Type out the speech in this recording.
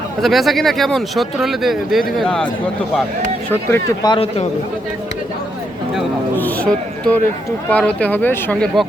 আচ্ছা, বেচা কিনা কেমন? 70 হলে দিয়ে দিবেন? 70 পার। 70 একটু পার হতে হবে, 70 একটু পার হতে হবে। সঙ্গে বক।